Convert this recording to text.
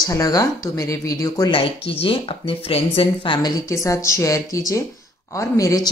अच्छा लगा तो मेरे वीडियो को लाइक कीजिए, अपने friends and family के साथ शेयर कीजिए और मेरे।